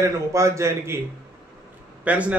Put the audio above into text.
అయిన ఉపాధ్యాయునికి పెన్షన్.